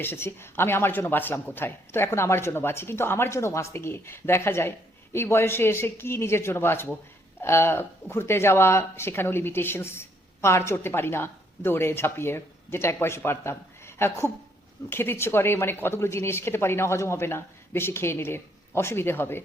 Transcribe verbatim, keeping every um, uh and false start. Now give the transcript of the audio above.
এসেছি, আমি আমার জন্য বাঁচলাম কোথায়? তো এখন আমার জন্য বাঁচি, কিন্তু আমার জন্য বাঁচতে গিয়ে দেখা যায় এই বয়সে এসে কি নিজের জন্য বাঁচবো? ঘুরতে যাওয়া, সেখানেও লিমিটেশনস, পাহাড় চড়তে পারি না দৌড়ে ঝাঁপিয়ে, যেটা এক বয়সে পারতাম। হ্যাঁ, খুব খেতে ইচ্ছে করে, মানে কতগুলো জিনিস খেতে পারি না, হজম হবে না, বেশি খেয়ে নিলে অসুবিধে হবে।